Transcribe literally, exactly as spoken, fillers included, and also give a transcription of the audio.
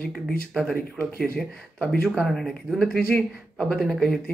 ગીચતા તરીકે ઓળખીએ છીએ. તો આ બીજું કારણ એણે કીધું. અને ત્રીજી બાબત એણે કહી હતી.